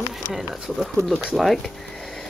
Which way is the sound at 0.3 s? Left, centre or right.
Centre.